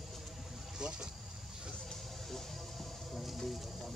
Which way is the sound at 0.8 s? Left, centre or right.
Right.